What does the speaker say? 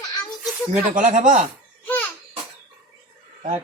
আমি কিছু তুমি একটা কলা খাবা? হ্যাঁ।